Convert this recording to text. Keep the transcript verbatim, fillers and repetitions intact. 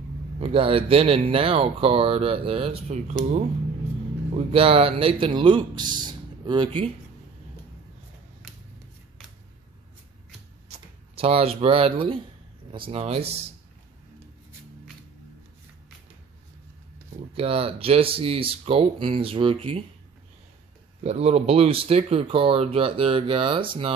We got a then and now card right there. That's pretty cool. We got Nathan Lukes, rookie. Taj Bradley. That's nice. We got Jesse Scholtens, rookie. Got a little blue sticker card right there, guys. Nice.